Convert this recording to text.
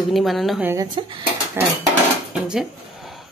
ঘুগনি বানানো হয়ে গেছে। হ্যাঁ, এই যে।